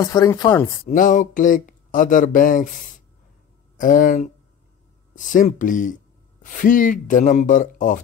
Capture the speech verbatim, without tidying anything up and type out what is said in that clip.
Transferring funds. Now click other banks and simply feed the number of.